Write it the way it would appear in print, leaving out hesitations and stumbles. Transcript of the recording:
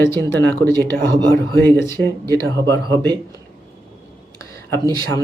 চিন্তা না করে যেটা হবার হয়ে গেছে, যেটা হবার হবে, আপনি সামনে।